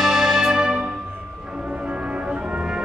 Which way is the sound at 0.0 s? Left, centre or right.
Centre.